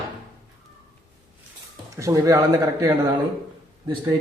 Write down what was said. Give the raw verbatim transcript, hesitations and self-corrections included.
ശേഷം ഇവ അളന്ന് കറക്റ്റ് ചെയ്യേണ്ടതാണ്. ഇത് സ്ട്രേറ്റ്.